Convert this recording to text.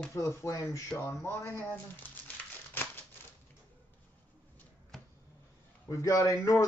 For the Flames, Sean Monahan. We've got a Northern